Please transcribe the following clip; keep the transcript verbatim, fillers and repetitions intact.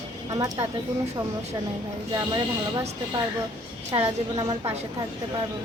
আমার তাতে কোনো সমস্যা নাই ভাই, যে আমারে ভালোবাসতে পারবো, সারা জীবন আমার পাশে থাকতে পারবো।